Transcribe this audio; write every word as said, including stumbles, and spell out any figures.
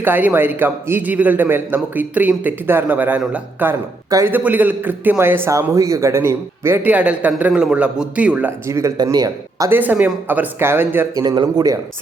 കാര്യമായിരിക്കാം ഈ ജീവികളുടെ മേൽ നമുക്ക് ഇത്രയും തെറ്റിദ്ധാരണ വരാനുള്ള കാരണം. കഴുതപ്പുലികൾ കൃത്യമായ സാമൂഹിക ഘടനയും വേട്ടയാടൽ തന്ത്രങ്ങളുമുള്ള ബുദ്ധിയുള്ള ജീവികൾ തന്നെയാണ്. അതേസമയം അവർ സ്കാവഞ്ചർ ഇനങ്ങളും കൂടിയാണ്.